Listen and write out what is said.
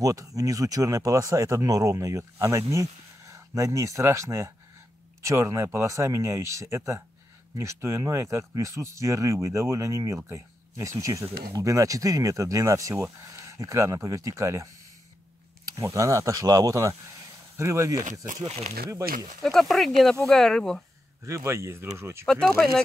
Вот внизу черная полоса, это дно ровно идет. А над ней страшная черная полоса меняющаяся. Это не что иное, как присутствие рыбы, довольно не мелкой. Если учесть, что это глубина 4 метра, длина всего экрана по вертикали. Вот она отошла, вот она. Рыба вертится, черт возьми, рыба есть. Ну-ка прыгни, напугай рыбу. Рыба есть, дружочек. Потопай.